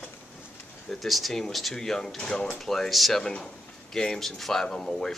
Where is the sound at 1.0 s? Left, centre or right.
Centre.